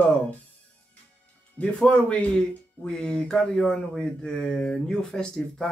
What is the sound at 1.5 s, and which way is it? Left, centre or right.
Speech, centre.